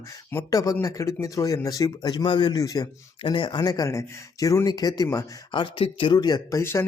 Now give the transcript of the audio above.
મોટાભાગના ખેડૂત મિત્રોએ નસીબ અજમાવેલું છે અને આને કારણે જીરુની ખેતીમાં આર્થિક જરૂરિયાત, પૈસાની.